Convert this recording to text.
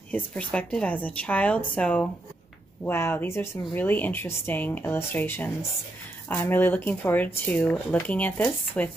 His perspective as a child. So, wow, these are some really interesting illustrations. I'm really looking forward to looking at this with